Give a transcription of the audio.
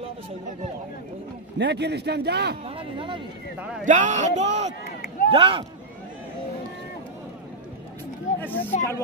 নে খ্রিস্টান, যা যা দোস্ত যা।